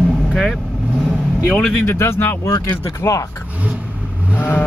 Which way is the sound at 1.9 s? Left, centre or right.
Left.